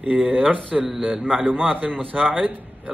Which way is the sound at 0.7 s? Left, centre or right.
Centre.